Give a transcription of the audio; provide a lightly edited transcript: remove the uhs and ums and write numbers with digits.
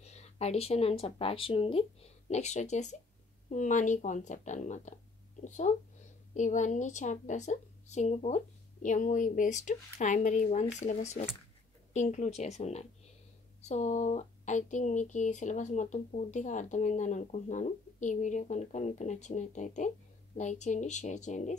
Addition and subtraction ఉంది. Next వచ్చేసి money concept అనమాట. సో ఇవన్నీ chapters Singapore MOE based primary 1 సిలబస్లో ఇంక్లూడ్ చేసి ఉన్నాయి. So I think మీకు ఈ సిలబస్ మొత్తం పూర్తిగా అర్థమైందని అనుకుంటున్నాను. ఈ వీడియో కనుక మీకు నచ్చినట్లయితే లైక్ చేయండి, షేర్ చేయండి.